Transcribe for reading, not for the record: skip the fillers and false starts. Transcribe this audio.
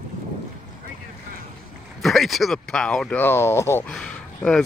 Right to the pound. Oh, that's